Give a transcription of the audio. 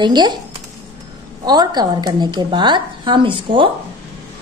और कवर करने के बाद हम इसको।